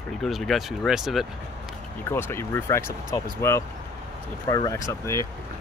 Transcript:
Pretty good as we go through the rest of it. You of course got your roof racks up the top as well. So the ProRacks up there.